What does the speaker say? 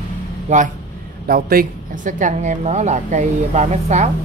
Rồi, đầu tiên em sẽ căng em nó là cây 3m6.